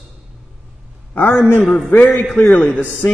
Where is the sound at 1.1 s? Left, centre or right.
Left.